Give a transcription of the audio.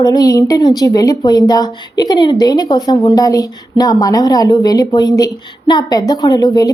ఈ ఇంటి నుంచి వెళ్ళిపోయిందా? ఇక నేను దేనికోసం ఉండాలి? నా మనవరాలు వెళ్ళిపోయింది, నా పెద్ద కోడలు.